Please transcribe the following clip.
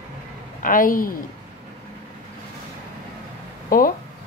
I O.